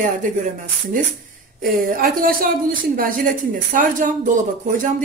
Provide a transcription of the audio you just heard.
Yerde göremezsiniz. Arkadaşlar bunu şimdi ben jelatinle saracağım. Dolaba koyacağım.